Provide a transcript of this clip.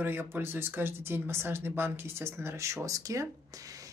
Я пользуюсь каждый день, массажной банки, естественно, расчески.